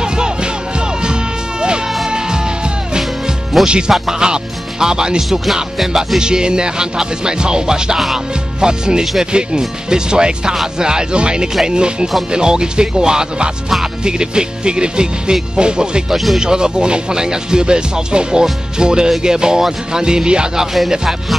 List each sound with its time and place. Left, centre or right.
0.0 s music: right
3.6 s speech: right
5.5 s music: centre
6.1 s speech: centre